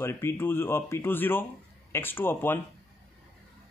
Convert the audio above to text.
Sorry, P20 x2 upon.